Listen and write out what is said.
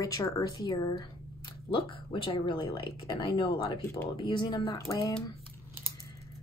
Richer, earthier look, which I really like. And I know a lot of people will be using them that way.